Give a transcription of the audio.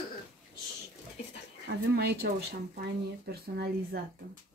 Avem aici o șampanie personalizată.